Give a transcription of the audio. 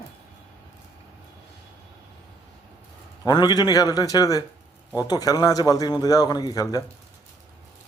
অন্য কিছু নেই খেল, এটা ছেড়ে দে। অত খেলনা আছে বালতির মধ্যে, যা ওখানে কি খেল যা।